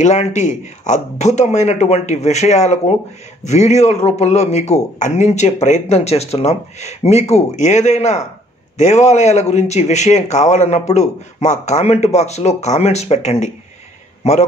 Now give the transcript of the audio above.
ఇలాంటి అద్భుతమైనటువంటి విషయాలకు వీడియోల రూపంలో మీకు అందించే ప్రయత్నం చేస్తున్నాం. మీకు ఏదైనా దేవాలయాల గురించి విషయం కావాలన్నప్పుడు మా కామెంట్ బాక్స్లో కామెంట్స్ పెట్టండి. మరొక.